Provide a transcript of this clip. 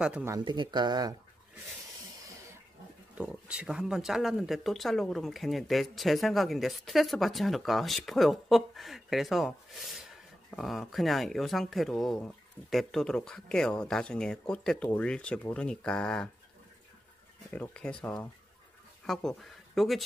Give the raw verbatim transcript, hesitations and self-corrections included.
받으면 안 되니까 또 지금 한번 잘랐는데 또 잘라 그러면 괜히 내, 제 생각인데 스트레스 받지 않을까 싶어요. 그래서 어, 그냥 요 상태로 냅두도록 할게요. 나중에 꽃대 또 올릴지 모르니까 이렇게 해서 하고, 여기.